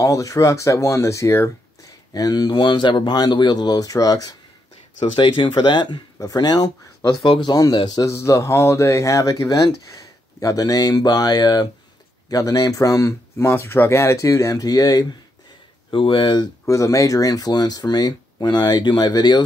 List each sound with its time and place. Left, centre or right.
0.0 s speech: left
1.9 s speech: left
5.1 s speech: left
6.1 s speech: left
7.2 s speech: left
7.7 s speech: left
8.0 s speech: left
15.9 s speech: left
16.6 s speech: left